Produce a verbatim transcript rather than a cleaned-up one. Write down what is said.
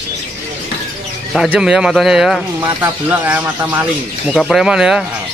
Tajam ya matanya ya. Mata belak kayak mata maling. Muka preman ya.